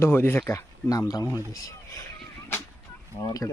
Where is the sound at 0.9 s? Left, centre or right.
Left.